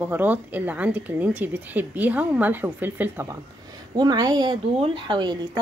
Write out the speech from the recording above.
البهارات اللي عندك اللي انتي بتحبيها، وملح وفلفل طبعا. ومعايا دول حوالي.